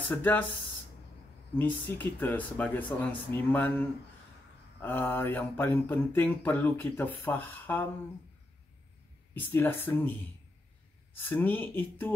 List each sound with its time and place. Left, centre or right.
0.1 s speech: centre
1.6 s mantra: centre
4.8 s mantra: centre
9.3 s mantra: centre
11.1 s mantra: centre